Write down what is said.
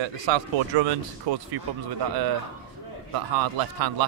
The southpaw Drummond caused a few problems with that hard left hand last.